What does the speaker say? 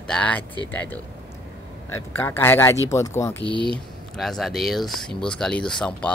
Tarde, você tá doido. Vai ficar carregadinho.com aqui, graças a Deus, em busca ali do São Paulo.